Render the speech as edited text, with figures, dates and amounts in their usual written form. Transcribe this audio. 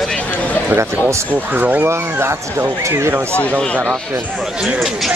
We got the old school Corolla. That's dope too. You don't see those that often.